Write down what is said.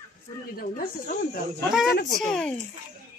কোথায় যাচ্ছে?